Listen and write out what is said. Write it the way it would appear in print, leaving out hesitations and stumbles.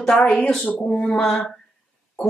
Isso com uma.